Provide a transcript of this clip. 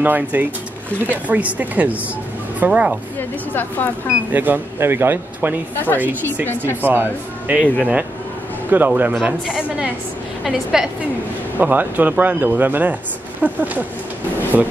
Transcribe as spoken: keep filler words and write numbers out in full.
ninety, because we get free stickers for Ralph. Yeah, this is like five pounds. Yeah, go on. There we go. twenty-three sixty-five. It is, isn't it? Good old M and S. Come to M and S and it's better food. All right, do you want a brand deal with M and S? So the